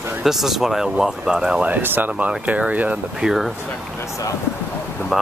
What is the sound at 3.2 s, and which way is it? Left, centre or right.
Speech, centre.